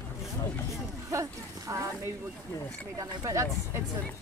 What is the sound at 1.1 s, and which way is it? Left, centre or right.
Speech, right.